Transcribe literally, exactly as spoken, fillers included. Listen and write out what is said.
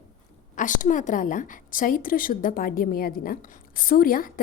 ಅಷ್ಟು ಮಾತ್ರ ಅಲ್ಲ, ಚೈತ್ರ ಶುದ್ಧ ಪಾಡ್ಯಮಿಯ ದಿನ ಸೂರ್ಯ.